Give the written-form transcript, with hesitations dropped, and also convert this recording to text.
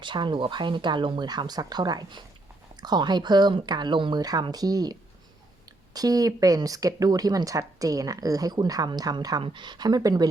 หรือว่าไพ่ในการลงมือทำสักเท่าไหร่ ขอให้เพิ่มการลงมือทำที่เป็น schedule ที่มันชัดเจนอะเออให้คุณทำทำทำให้มันเป็นเว